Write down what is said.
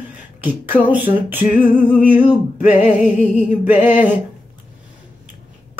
Get closer to you, baby.